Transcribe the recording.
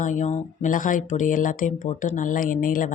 வெங்காயம், மிளகாய் பொடி எல்லாத்தையும் போட்டு நல்லா எண்ணெயில்.